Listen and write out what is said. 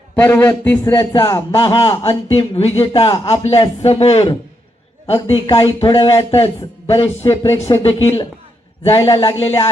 पर्व तिसऱ्याचा महा अंतिम विजेता आपल्या समोर. अगदी काही थोड्या वेळातच बरेचसे प्रेक्षक देखील जायला लागलेले.